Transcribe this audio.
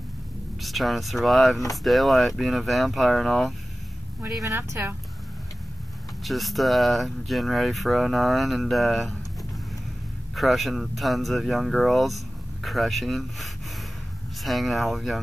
Just trying to survive in this daylight, being a vampire and all. What have you been up to? Just getting ready for 09 and crushing tons of young girls. Crushing. Just hanging out with young